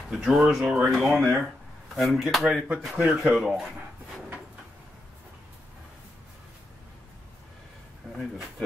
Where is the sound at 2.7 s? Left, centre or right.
Centre.